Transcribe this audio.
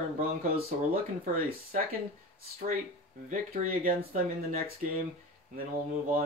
Broncos, so we're looking for a second straight victory against them in the next game, and then we'll move on.